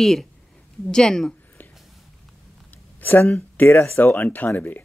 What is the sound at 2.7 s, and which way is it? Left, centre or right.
Speech, left.